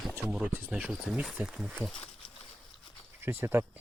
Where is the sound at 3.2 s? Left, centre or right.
Right.